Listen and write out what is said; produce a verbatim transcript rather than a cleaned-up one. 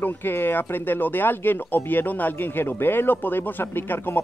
Que aprenderlo de alguien o vieron a alguien que ve, lo podemos aplicar como.